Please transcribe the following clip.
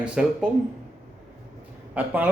Cellphone. At pangalawa,